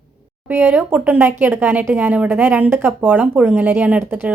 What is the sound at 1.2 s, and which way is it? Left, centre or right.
A woman's voice, right.